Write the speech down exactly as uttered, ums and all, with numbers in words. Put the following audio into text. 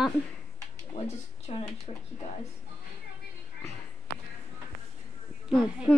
We're just trying to trick you guys.